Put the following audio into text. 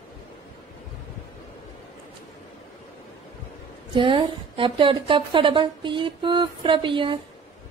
Here, after the comfortable people from here.